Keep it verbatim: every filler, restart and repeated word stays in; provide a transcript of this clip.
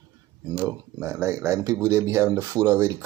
You know, like like like the people they be having the food already.